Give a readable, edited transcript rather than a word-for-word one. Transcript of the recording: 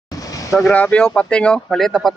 So grabe oh, pating oh, maliit na pating.